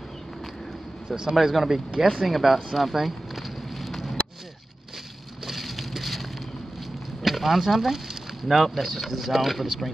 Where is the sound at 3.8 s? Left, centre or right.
Centre.